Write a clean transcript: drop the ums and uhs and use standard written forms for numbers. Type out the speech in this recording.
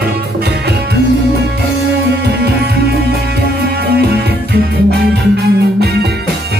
Sepertimu.